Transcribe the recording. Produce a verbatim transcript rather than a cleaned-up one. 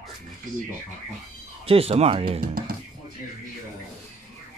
这什么玩意儿？这是。